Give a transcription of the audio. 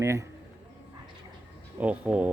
นี่ โอ้โห